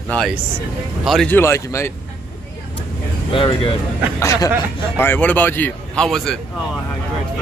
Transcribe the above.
Nice. How did you like it, mate? Very good. All right, what about you? How was it? Oh, I had great.